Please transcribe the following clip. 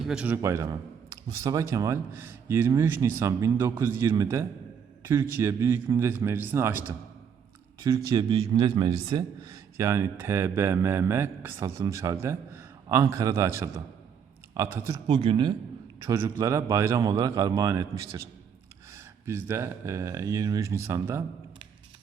Ve Çocuk Bayramı. Mustafa Kemal 23 Nisan 1920'de Türkiye Büyük Millet Meclisi'ni açtı. Türkiye Büyük Millet Meclisi yani TBMM kısaltılmış halde Ankara'da açıldı. Atatürk bugünü çocuklara bayram olarak armağan etmiştir. Biz de 23 Nisan'da.